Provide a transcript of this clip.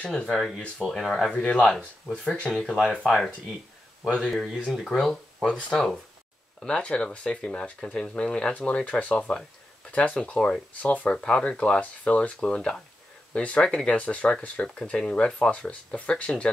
Friction is very useful in our everyday lives. With friction, you can light a fire to eat, whether you're using the grill or the stove. A match head of a safety match contains mainly antimony trisulfide, potassium chlorate, sulfur, powdered glass, fillers, glue, and dye. When you strike it against a striker strip containing red phosphorus, the friction